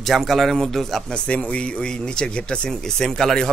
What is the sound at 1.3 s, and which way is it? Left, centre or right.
Speech, left.